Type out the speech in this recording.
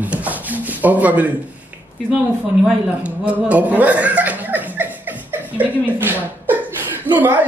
Up family. It's not even funny. Why are you laughing? What? You're making me feel bad. No, now.